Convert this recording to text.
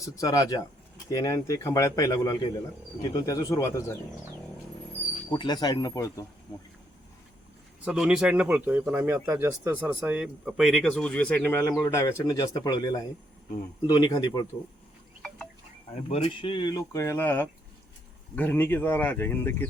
चा राजा त्याने आणि ते खंबाळ्यात पहिला गुलाल केलेला, तिथून त्याची सुरुवातच झाली. कुठल्या साईडनं पळतो? असं दोन्ही साईडनं पळतोय, पण आम्ही आता जास्त सरसा हे पैरी कसं उजव्या साईडने मिळाल्यामुळे डाव्या साईडनं जास्त पळवलेलं आहे. दोन्ही खांदी पळतो. आणि बरीचशी लोक याला घरणिकीचा राजा, हिंद.